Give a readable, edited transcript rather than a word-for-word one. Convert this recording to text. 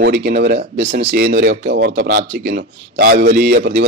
ഓടിക്കുന്നവർ, business ചെയ്യുന്നവരെയൊക്കെ ഓർത്ത് പ്രാർത്ഥിക്കുന്നു. കർത്താവ് വലിയ.